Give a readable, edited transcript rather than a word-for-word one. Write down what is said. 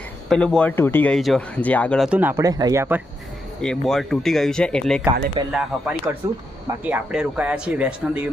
પેલું બોર્ડ તૂટી ગયું છે, જે આગળ હતું ને આપણે અહીંયા પર, એ બોર્ડ તૂટી ગયું છે, એટલે કાલે પહેલાં હપારી કરશું. બાકી આપણે રોકાયા છીએ વૈષ્ણોદેવી.